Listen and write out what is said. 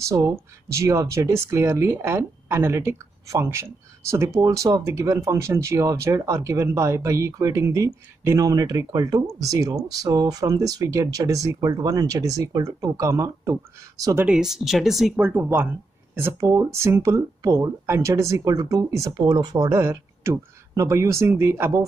So g of z is clearly an analytic function. So the poles of the given function g of z are given by equating the denominator equal to 0. So from this we get z is equal to 1 and z is equal to 2 comma 2. So that is, z is equal to 1 is a pole, simple pole, and z is equal to 2 is a pole of order 2. Now by using the above